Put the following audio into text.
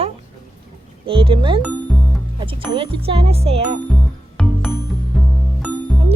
내 이름은 아직 정해지지 않았어요.